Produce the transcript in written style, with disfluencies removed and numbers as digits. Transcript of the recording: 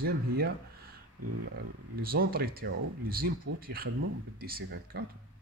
هي les entrées تاعو، les inputs يخدموا بال DC 24.